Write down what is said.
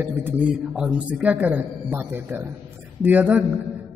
With me, और मुझसे क्या करें, बातें करें। The other.